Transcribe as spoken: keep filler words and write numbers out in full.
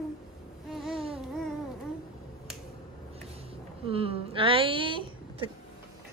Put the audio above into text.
음, 아이.